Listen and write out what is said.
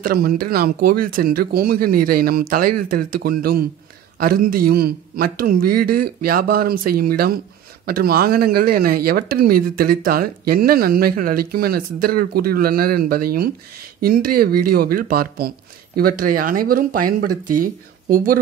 அன்று நாம் கோவில் சென்று கோமுக நீரை நம் தலையில் தெளித்து கொண்டும் அருந்தியும் மற்றும் வீடு, வியாபாரம் செய்யும் இடம் மற்றும் வாகனங்கள் என எவற்றின் மீது தெளித்தால் என்ன நன்மைகள் அளிக்கும் என சித்தர்கள் கூறியுள்ளனர் என்பதையும் இன்றைய வீடியோவில் பார்ப்போம். இவற்றை அனைவரும் பயன்படுத்தி ஒவ்வொரு